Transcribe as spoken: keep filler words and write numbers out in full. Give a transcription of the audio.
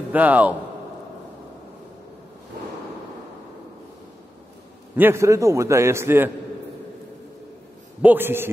Дал. Некоторые думают, да, если Бог всесильный,